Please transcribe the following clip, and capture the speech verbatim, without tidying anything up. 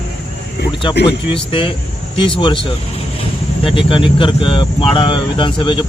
पुढच्या पंचवीस ते तीस वर्ष त्या ठिकाणी कर माढा विधानसभेचे.